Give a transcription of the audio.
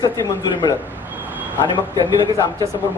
ती मंजुरी मिळत. आणि मग त्यांनी लगेच आमच्यासमोर.